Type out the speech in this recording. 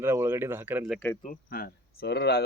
ಉಳ್ಳಾಗಡ್ಡಿದು ಹಾಕ್ರಂತ ಲೆಕ್ಕ ಇತ್ತು. ಸರ್.